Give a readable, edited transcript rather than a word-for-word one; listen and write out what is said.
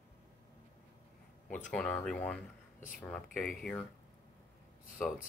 What's going on, everyone? This is from FK here. So